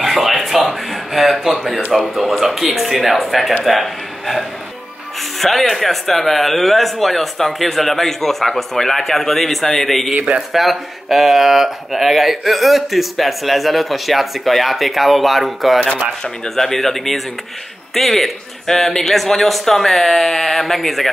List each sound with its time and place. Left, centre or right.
0.0 s a sound: centre
1.9 s a man's voice: centre
10.1 s speech: right
10.5 s speech: centre